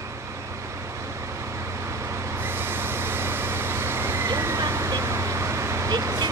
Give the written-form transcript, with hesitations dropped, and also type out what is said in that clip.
4番線に列車。